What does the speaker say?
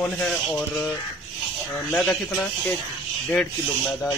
है और मैदा कितना? 1.5 किलो मैदा।